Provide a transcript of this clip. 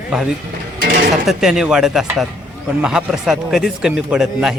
भाविक सातत्याने वाढत असतात, पण महाप्रसाद कधीच कमी पडत नाही.